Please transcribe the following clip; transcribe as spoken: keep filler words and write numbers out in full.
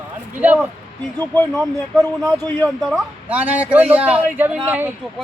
અને બીજા ત્રીજું કોઈ નોમ નેકરવું ના જોઈએ અંદર હો. ના ના કોઈ લોચાવાળી જમીન નહીં.